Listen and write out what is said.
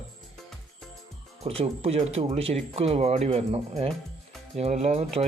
കുറച്ച് ഉപ്പ് ചേർത്ത് ഉള്ളി ശരിക്കും ഒന്ന് വാടി വരണം. നിങ്ങളെല്ലാം ട്രൈ.